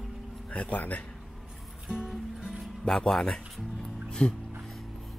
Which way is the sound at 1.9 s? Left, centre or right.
Centre.